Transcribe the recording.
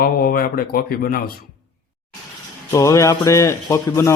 આવો હવે આપણે કોફી બનાવશું. તો હવે આપણે કોફી બનાવવા.